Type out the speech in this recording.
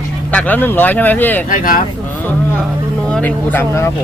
ตักแล้ว100ใช่ไหมพี่เอก ใช่ครับ สุดๆค่ะดูเนื้อ เป็นปูดำนะครับผม